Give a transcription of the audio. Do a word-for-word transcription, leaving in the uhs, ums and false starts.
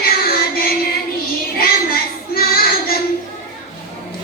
സനാതന നീടമസ്മാകം.